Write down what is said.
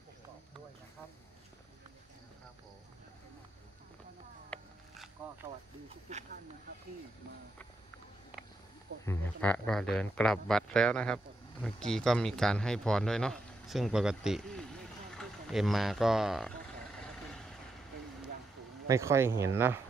กกอกด้วยนะครับ นะครับผม ก็สวัสดีทุกๆท่านนะครับที่มา พระก็เดินกลับวัดแล้วนะครับ เมื่อกี้ก็มีการให้พรด้วยเนาะซึ่งปกติ เอ็มมาก็ ไม่ค่อยเห็นนะ